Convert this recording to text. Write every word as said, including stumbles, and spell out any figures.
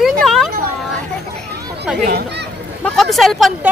Yun na. Mako ti cellphone.